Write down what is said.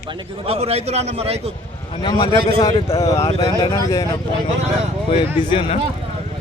బాబు రైతు రానమ్మ రైతు. అన్న, మళ్ళీ ఒకసారి అర్ధ గంట అయినాక చేయను ఫోన్, బిజీ ఉన్నా.